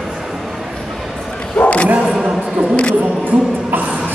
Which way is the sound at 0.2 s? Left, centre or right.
Centre.